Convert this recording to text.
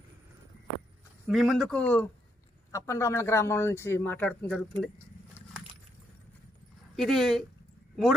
మీ ముందుకు అప్పనరాముల గ్రామం నుంచి మాట్లాడటం జరుగుతుంది. ఇది 3